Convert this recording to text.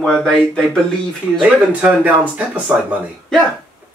Where they believe he is. They even turned down step-aside money. Yeah.